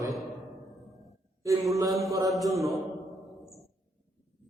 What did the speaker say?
এই মূল্যায়ন করার জন্য।